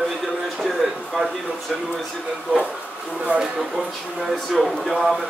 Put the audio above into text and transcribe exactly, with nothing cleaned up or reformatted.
Nevěděli ještě dva dny dopředu, jestli tento turnaj dokončíme, jestli ho uděláme.